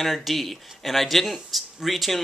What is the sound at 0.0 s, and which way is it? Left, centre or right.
Speech, centre.